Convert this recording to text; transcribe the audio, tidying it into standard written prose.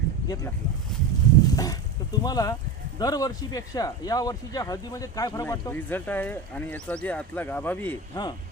घेतला. तर तुम्हाला दरवर्षीपेक्षा या वर्षीच्या हळदीमध्ये काय फरक वाटतो? रिझल्ट आहे आणि याचा जे आतला गाभा बी आहे.